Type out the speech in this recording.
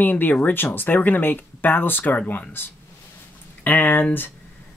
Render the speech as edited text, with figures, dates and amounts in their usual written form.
The originals. They were going to make Battle-Scarred ones. And